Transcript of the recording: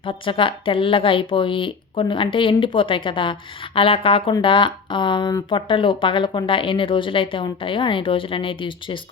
పచ్చగా తెల్లగా అయిపోయి కొన్ని అంటే ఎండిపోతాయి కదా, అలా కాకుండా పొట్టలు పగలకుండా ఎన్ని రోజులైతే ఉంటాయో అన్ని రోజులు అనేది యూజ్ చేసుకో.